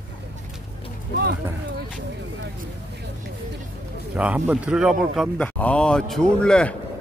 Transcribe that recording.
자, 한번 들어가 볼까 합니다. 아, 주울레.